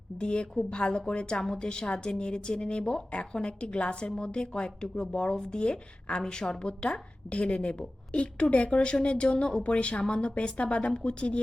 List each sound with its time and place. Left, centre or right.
0.2 s a woman's voice: left